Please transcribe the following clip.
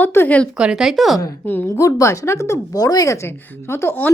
কত হেল্প করে, তাই তো? হ্যাঁ। Good boy. সোনা কিন্তু বড় হয়ে গেছে, সোনা তো।